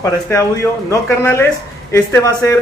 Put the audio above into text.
Para este audio, no, carnales, este va a ser